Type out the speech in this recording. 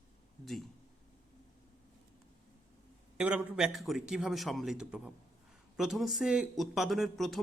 জি। এবার আমরা একটু ব্যাখ্যা করি কিভাবে সম্মিলিত প্রভাব। প্রথম হচ্ছে উৎপাদনের প্রথম।